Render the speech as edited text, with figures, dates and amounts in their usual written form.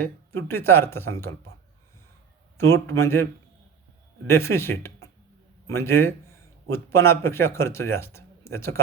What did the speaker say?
तुटीचा अर्थसंकल्प. तूट म्हणजे डेफिसिट, म्हणजे उत्पन्नापेक्षा खर्च जास्त. याचं.